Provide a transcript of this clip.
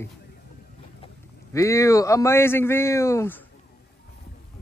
View, amazing view.